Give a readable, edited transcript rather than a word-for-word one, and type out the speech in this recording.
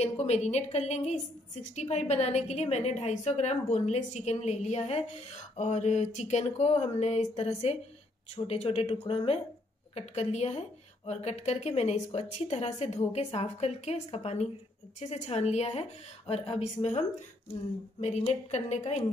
Chicken को marinate कर लेंगे। इस 65 बनाने के लिए मैंने 250 ग्राम बोनलेस चिकन ले लिया है और चिकन को हमने इस तरह से छोटे छोटे टुकड़ों में कट कर लिया है और कट करके मैंने इसको अच्छी तरह से धो के साफ़ करके इसका पानी अच्छे से छान लिया है। और अब इसमें हम मैरिनेट करने का।